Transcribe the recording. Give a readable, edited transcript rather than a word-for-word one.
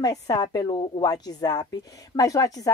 Começar pelo WhatsApp, mas o WhatsApp